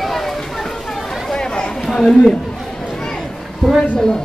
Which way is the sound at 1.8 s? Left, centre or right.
Centre.